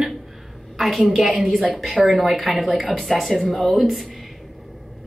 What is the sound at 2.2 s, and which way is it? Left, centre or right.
A woman's voice, centre.